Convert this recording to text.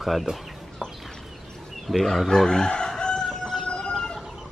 Avocado. They are growing.